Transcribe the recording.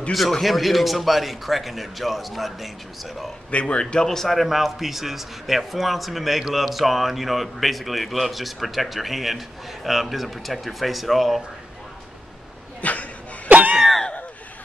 Do their So him hitting somebody and cracking their jaw is not dangerous at all. They wear double-sided mouthpieces. They have 4-ounce MMA gloves on. You know, basically the gloves just to protect your hand. Doesn't protect your face at all. Listen,